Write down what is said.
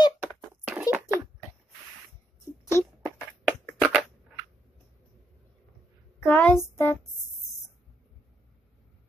Deep, deep, deep, deep. Guys, that's.